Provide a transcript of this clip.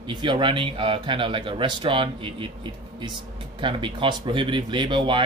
If you're running kind of like a restaurant, it is kind of be cost prohibitive labor-wise.